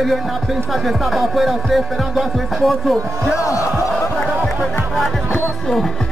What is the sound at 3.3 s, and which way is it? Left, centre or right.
Speech, left.